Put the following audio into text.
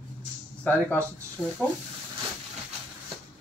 Sari cost వచ్చేసి మీకు.